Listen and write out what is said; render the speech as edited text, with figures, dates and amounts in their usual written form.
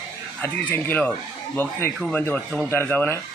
అధిక సంఖ్యలో భక్తులు ఎక్కువ మంది వస్తూ ఉంటారు. కావున.